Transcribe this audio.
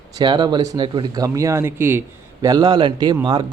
చేరవలసినటువంటి గమ్యానికి వెళ్ళాలంటే మార్గం.